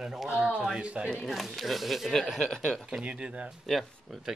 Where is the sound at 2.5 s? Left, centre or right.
Centre.